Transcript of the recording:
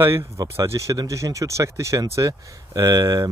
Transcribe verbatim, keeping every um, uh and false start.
W obsadzie siedemdziesięciu trzech tysięcy.